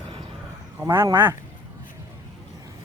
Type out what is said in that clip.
ออกมาออกมา